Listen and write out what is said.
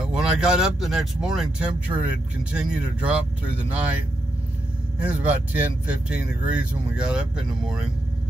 When I got up the next morning, temperature had continued to drop through the night. It was about 10, 15 degrees when we got up in the morning.